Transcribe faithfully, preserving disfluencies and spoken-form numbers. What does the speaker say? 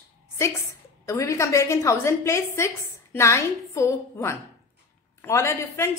six, we will compare in thousand place, six, nine, four, one. All are different.